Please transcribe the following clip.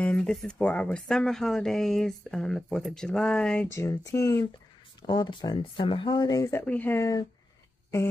And this is for our summer holidays, the 4th of July, Juneteenth, all the fun summer holidays that we have.